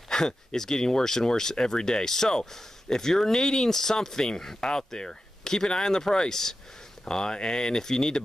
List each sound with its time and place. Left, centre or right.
0.1 s speech: centre